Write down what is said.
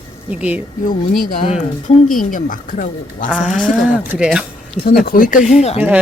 이게 요 무늬가 풍기인견 마크라고 와서 하시더라고요. 그래요. 저는 거기까지 생각 안.